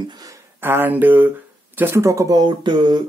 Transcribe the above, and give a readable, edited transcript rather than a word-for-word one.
And just to talk about